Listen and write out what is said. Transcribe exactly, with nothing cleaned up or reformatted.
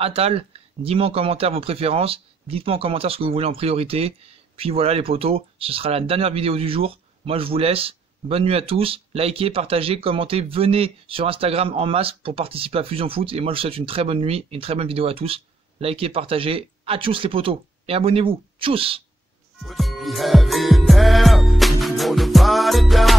Atal. Dis-moi en commentaire vos préférences. Dites-moi en commentaire ce que vous voulez en priorité. Puis voilà les potos, ce sera la dernière vidéo du jour. Moi je vous laisse. Bonne nuit à tous. Likez, partagez, commentez. Venez sur Instagram en masse pour participer à Fusion Foot. Et moi je vous souhaite une très bonne nuit et une très bonne vidéo à tous. Likez, partagez. À tchuss les potos. Et abonnez-vous. Tchuss. What you be having now? Do you wanna ride or die?